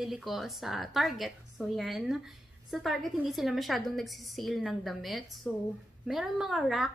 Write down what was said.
Binili ko sa Target. So, yan. Sa Target, hindi sila masyadong nagsisale ng damit. So, meron mga rack.